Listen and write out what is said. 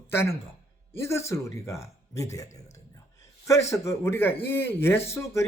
없다는 거. 이것을 우리가 믿어야 되거든요. 그래서 우리가 이 예수